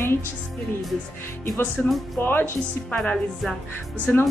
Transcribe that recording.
Entes queridas. E você não pode se paralisar, você não